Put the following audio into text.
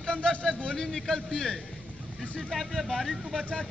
अंदर से गोली निकलती है। इसी टाइप ये बारीक बचा।